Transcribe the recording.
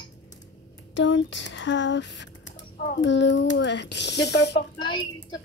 Don't have blue eggs. The purple guy.